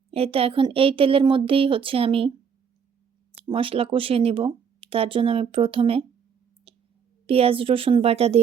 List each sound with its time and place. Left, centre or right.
0.1 s speech: right
3.3 s speech: right
6.7 s clicking: right
7.3 s speech: right